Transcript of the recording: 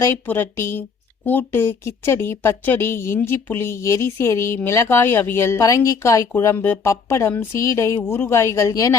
புரட்டி, கூட்டு, கிச்சடி, பச்சடி, இஞ்சி புளி, எரிசேரி, மிளகாய் அவியல், பரங்கிக்காய் குழம்பு, பப்படம், சீடை, ஊறுகாய்கள் என